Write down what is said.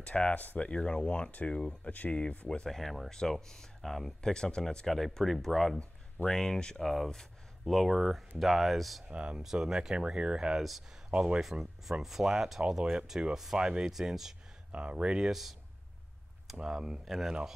Task that you're going to want to achieve with a hammer. So pick something that's got a pretty broad range of lower dies. So the Mechammer here has all the way from flat all the way up to a 5/8 inch radius, and then a